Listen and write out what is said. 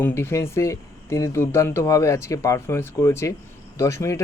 ডিফেন্সে তিনি দুর্দান্তভাবে আজকে পারফরমেন্স করেছে। 10 মিনিটের।